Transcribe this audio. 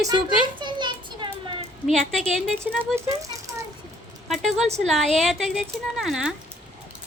సూపి. మీ అత్తకి ఏం తెచ్చినా బుజ్జి? పట్టగొలుసులా? ఏ అత్తకి తెచ్చినా నాన్న?